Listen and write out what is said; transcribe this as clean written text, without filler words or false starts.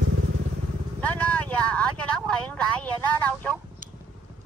Nó giờ ở Châu Đốc hiện tại giờ nó ở đâu chú?